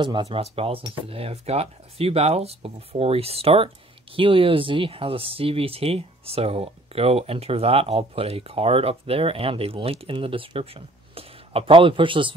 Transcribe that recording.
Mathematics Battles, and today I've got a few battles, but before we start, HelioZ has a CBT, so go enter that. I'll put a card up there and a link in the description. I'll probably push this